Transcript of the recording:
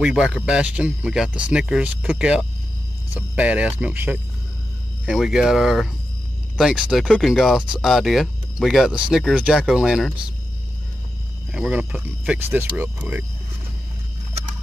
Weedwacker Bastion. We got the Snickers Cookout. It's a badass milkshake. And we got our, thanks to Cooking Goth's idea, we got the Snickers Jack-O-Lanterns. And we're gonna fix this real quick.